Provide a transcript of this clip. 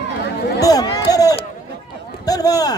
Điểm cho đội Tân Hòa.